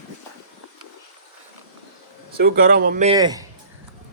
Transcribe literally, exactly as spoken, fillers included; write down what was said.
શું કરો મમ્મી?